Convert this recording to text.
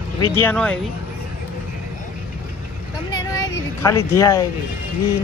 વિદ્યા નો આવી. તમને નો આવી? ખાલી ધ્યા આવી. વી.